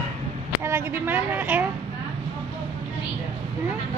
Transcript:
Lagi di mana, eh?